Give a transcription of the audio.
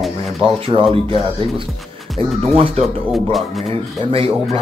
Man, Boucher, all these guys, they was doing stuff to O'Block, man. That made O Block.